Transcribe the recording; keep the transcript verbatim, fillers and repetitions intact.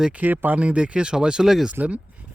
দেখে, পানি দেখে সবাই চলে গেছিলেন।